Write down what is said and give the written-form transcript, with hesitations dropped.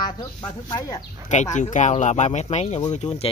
Ba thước mấy à. Cây chiều cao là 3 mét mấy nha quý cô chú anh chị.